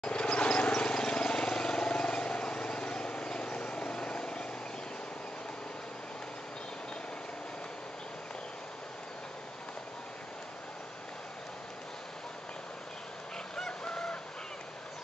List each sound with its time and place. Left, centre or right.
0.0 s vehicle: left
13.6 s chicken: centre